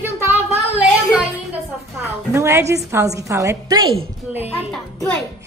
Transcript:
Não tava valendo ainda essa pausa. Não é despausa que fala, é play. Play. Ah, tá. Play.